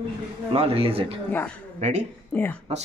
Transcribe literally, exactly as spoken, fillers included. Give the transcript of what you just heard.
Now I'll release it. Yeah. Ready? Yeah. Now.